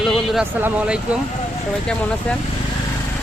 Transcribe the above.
Hello বন্ধুরা, আসসালামু আলাইকুম। সবাই কেমন আছেন?